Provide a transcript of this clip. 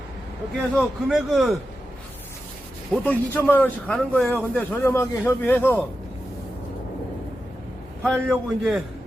이렇게 해서 금액은 보통 2천만 원씩 가는 거예요. 근데 저렴하게 협의해서 팔려고 이제.